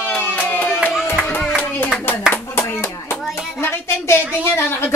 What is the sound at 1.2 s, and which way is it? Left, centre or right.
Hands, left.